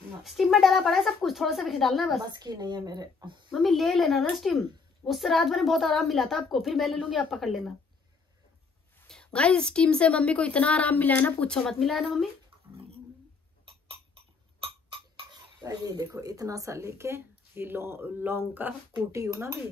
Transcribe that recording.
Steam में डाला पड़ा है सब कुछ, थोड़ा सा विक्स डालना है बस। बस की नहीं है मेरे। मम्मी ले लेना ना स्टीम, उससे रात भर बहुत आराम मिला था आपको। फिर मैं ले लूंगी, आप पकड़ लेना। गाइस स्टीम से मम्मी को इतना आराम मिला है ना, पूछो मत। मिला है ना मम्मी? ये देखो इतना सा लेके ये लौंग का कूटी हो ना भी।